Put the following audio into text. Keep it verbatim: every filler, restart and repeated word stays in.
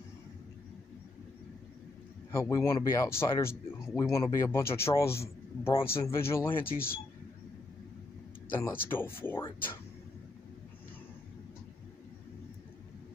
Hell, we want to be outsiders. We want to be a bunch of Charles Bronson vigilantes. Then let's go for it.